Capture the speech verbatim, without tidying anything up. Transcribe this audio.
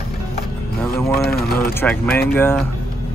Another one, another Trackmania.